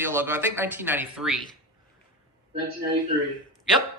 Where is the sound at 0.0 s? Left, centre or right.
Centre.